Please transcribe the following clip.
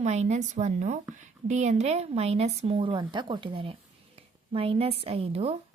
-1, D ಅಂದರೆ -3 ಅಂತ ಕೊಟ್ಟಿದ್ದಾರೆ. -5.